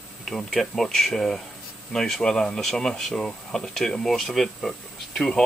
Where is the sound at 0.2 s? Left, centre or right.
Centre.